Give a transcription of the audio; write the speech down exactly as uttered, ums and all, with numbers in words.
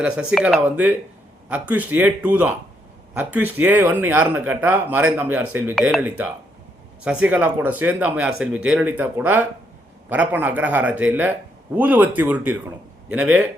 இதில் சசிகலா வந்து அக்யூஸ்ட் ஏ டூ தான். அக்யூஸ்ட் ஏ ஒன் யாருன்னு கேட்டால் மறைந்த அம்மையார் செல்வி ஜெயலலிதா. சசிகலா கூட சேர்ந்து அம்மையார் செல்வி ஜெயலலிதா கூட பரப்பன அக்ரஹாரா ஜெயிலில் ஊதுவத்தி உருட்டி இருக்கணும். எனவே.